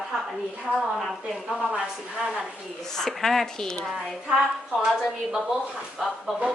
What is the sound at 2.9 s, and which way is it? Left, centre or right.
Speech, centre.